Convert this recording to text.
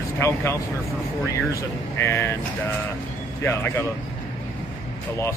Town councillor for 4 years, and yeah, I got a loss.